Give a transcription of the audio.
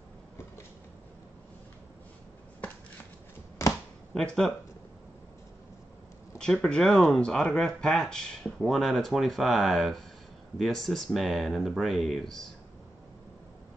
Next up, Chipper Jones, autograph patch, 1 out of 25. The assist man and the Braves.